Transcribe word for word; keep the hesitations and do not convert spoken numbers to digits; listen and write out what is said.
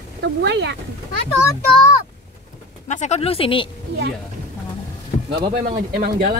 Atau buaya? Ah, tutup. Mas Eko dulu sini. Iya. Nggak apa-apa, emang emang jalan.